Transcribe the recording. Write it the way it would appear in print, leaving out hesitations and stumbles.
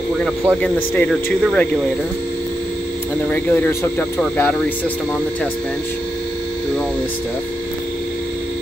We're going to plug in the stator to the regulator, and the regulator is hooked up to our battery system on the test bench through all this stuff.